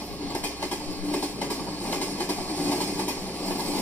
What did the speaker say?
(no speech)